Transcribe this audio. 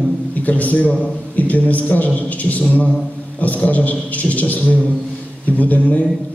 І красива, і ти не скажеш, що сумна, а скажеш, що щаслива. І будемо ми.